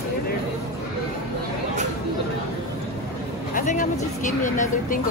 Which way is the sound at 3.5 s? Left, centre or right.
Left.